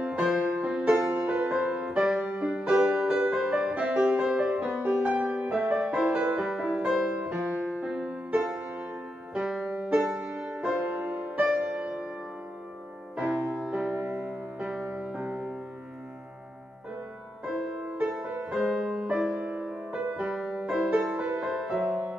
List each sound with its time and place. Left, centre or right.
0.3 s music: right
0.9 s music: right; by 2.2 s centre
2.2 s music: right
4.8 s music: right; by 7.3 s centre
7.5 s music: right
9.8 s music: right
10.2 s music: right
10.5 s music: centre
10.8 s music: right
13.1 s music: centre
17.5 s music: centre
21.5 s music: centre